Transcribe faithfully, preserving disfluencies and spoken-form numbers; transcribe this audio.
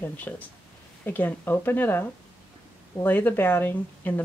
Inches. Again, open it up, lay the batting in the